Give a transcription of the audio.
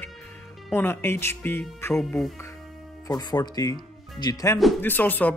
on a HP ProBook 440 G10. This also